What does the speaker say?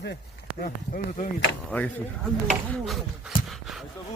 야, 여기서 조용히. 알겠습니다.